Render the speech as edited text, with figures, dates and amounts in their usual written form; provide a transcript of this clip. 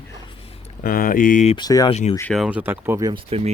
I przyjaźnił się, że tak powiem, z tymi.